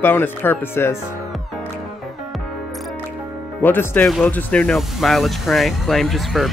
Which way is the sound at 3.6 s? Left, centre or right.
Centre.